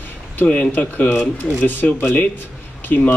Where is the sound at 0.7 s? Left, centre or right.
Left.